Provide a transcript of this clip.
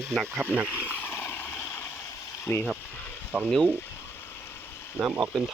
หนักครับหนัก นี่ครับ2 นิ้ว น้ำออกเต็ม